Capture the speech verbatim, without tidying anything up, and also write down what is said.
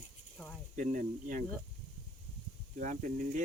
ซอย เป็นนั่นเอียงก็ที่ว่ามันเป็นเล